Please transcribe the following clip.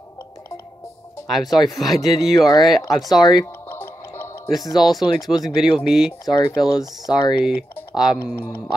I'm sorry for what I did to you, alright? I'm sorry. This is also an exposing video of me. Sorry, fellas. Sorry. I